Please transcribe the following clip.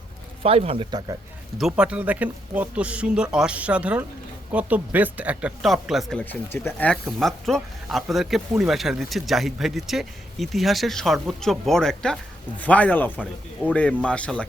500 টাকায়। দোপাট্টাটা দেখেন কত সুন্দর, অসাধারণ, কত বেস্ট একটা top class collection, যেটা একমাত্র আপনাদেরকে পূর্ণিমা শাড়ি দিচ্ছে, জাহিদ ভাই দিচ্ছে ইতিহাসের সর্বোচ্চ বড় একটা ভাইরাল অফারে। ওরে মাশাআল্লাহ।